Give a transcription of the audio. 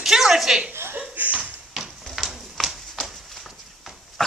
Security!